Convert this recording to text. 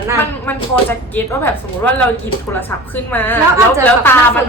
มันพอจะ get ว่าแบบสมมติว่าเราหยิบโทรศัพท์ขึ้นมา แล้วอาจจะ แล้วตามัน